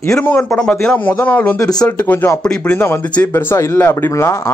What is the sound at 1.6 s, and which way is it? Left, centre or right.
Speech, left.